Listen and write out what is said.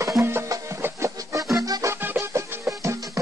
(no speech)